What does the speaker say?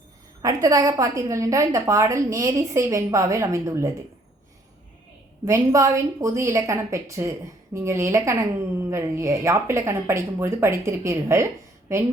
அடுத்ததாக பார்த்தீர்கள் என்றால் இந்த பாடல் நேரிசை வெண்பாவில் அமைந்துள்ளது. வெண்பாவின் பொது இலக்கணம் பெற்று, நீங்கள் இலக்கணங்கள் யாப்பிலக்கணம் படிக்கும்போது படித்திருப்பீர்கள்.